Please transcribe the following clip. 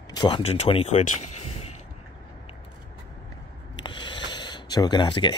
For 120 quid. So we're going to have to get